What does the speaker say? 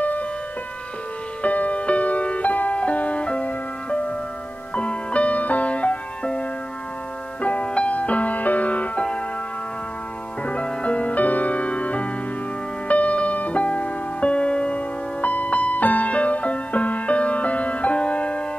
(no speech)